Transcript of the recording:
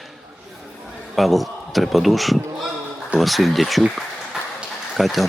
Павел Треподуш, Василь Дячук, Катя.